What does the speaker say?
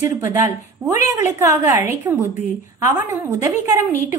பெற்றிருப்பதால் ஊழியங்களுக்காக அழைக்கும் போது அவனும் உதவிக்கரம் நீட்டு.